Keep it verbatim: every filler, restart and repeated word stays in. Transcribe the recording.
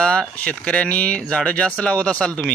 शेतकऱ्यांनी झाडं जास्त लावत असाल तुम्ही.